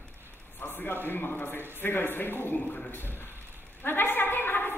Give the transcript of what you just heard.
さすが天馬博士、世界最高峰の科学者だ。私は天馬博士。